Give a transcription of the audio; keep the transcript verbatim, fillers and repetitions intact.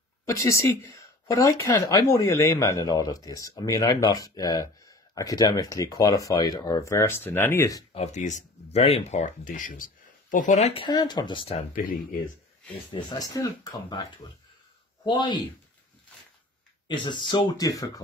But you see, what I can't, I'm only a layman in all of this. I mean, I'm not uh, academically qualified or versed in any of these very important issues. But what I can't understand, Billy, is, is this. I still come back to it. Why is it so difficult?